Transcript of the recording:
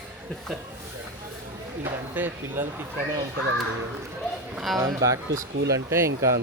ఇదంటే పిల్లలకి ఇట్లానే ఉంటుందండి. Back to school అంటే ఇంకా.